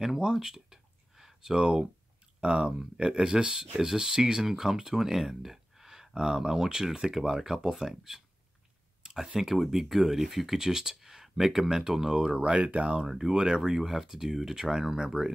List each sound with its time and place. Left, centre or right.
0.2 s a sound: right
2.4 s speech: right; by 8.2 s centre
9.0 s a sound: centre
9.4 s speech: centre
12.4 s speech: right
13.3 s speech: right